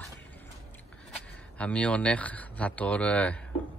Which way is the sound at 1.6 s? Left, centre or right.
Centre.